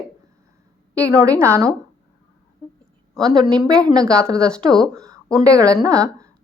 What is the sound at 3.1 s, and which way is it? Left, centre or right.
Speech, centre.